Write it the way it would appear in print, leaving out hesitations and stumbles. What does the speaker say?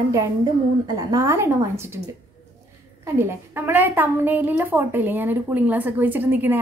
ഞാൻ 2, 3 അല്ല 4 എണ്ണം വാങ്ങിച്ചിട്ടുണ്ട്. കണ്ടില്ലേ, നമ്മളെ തംബ്നെയിലിലെ ഫോട്ടോ ഇല്ലേ, ഞാനൊരു കൂളിംഗ് ഗ്ലാസ് ഒക്കെ വെച്ചിട്ട് നിൽക്കണേ,